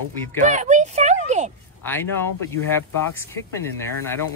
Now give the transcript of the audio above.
We've got... But we found it. I know, but you have box Kikmin in there, and I don't